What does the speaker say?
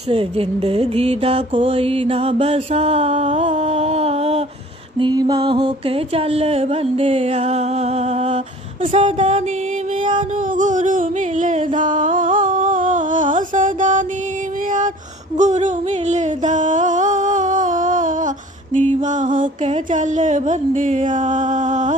जिंदगी दा कोई ना बसा, नीवां हो के चल बंदेआ। सदा नीवियां नूं गुरु मिलदा, सदा नीवियां गुरु मिलदा, नीवां हो के चल बंदेआ।